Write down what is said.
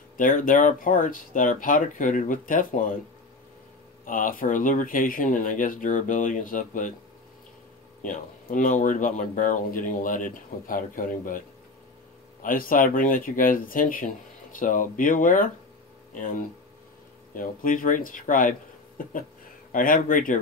There are parts that are powder coated with Teflon for lubrication and I guess durability and stuff, but you know, I'm not worried about my barrel getting leaded with powder coating, but I just thought I'd bring that to you guys' attention. So be aware, and you know, please rate and subscribe. All right, have a great day.